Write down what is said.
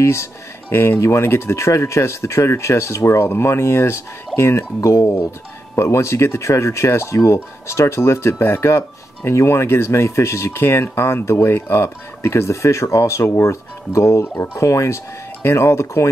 And you want to get to the treasure chest. The treasure chest is where all the money is in gold. But once you get the treasure chest, you will start to lift it back up, and you want to get as many fish as you can on the way up, because the fish are also worth gold or coins, and all the coins.